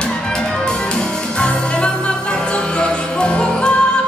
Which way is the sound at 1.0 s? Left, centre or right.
Centre.